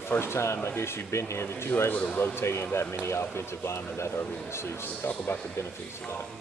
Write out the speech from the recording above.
First time, I guess you've been here, that you were able to rotate in that many offensive linemen that early in the season. Talk about the benefits of that.